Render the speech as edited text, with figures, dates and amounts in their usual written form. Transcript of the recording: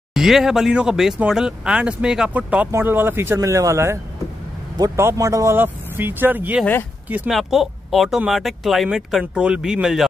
ये है बलेनो का base model and इसमें एक आपको टॉप मॉडल वाला फीचर मिलने वाला है। वो टॉप मॉडल वाला फीचर ये है कि इसमें आपको automatic climate control भी मिल जाता है।